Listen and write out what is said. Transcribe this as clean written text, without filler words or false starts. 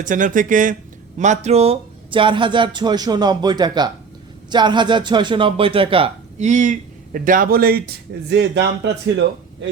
Channel থেকে মাত্র 4690 টাকা, 4690 টাকা। E88 যে দামটা ছিল, এই।